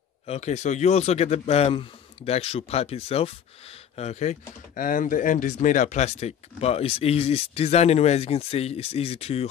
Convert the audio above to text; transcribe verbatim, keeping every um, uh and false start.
Okay, so you also get the um, the actual pipe itself. Okay, and the end is made out of plastic, but it's easy. It's designed in a way, as you can see, it's easy to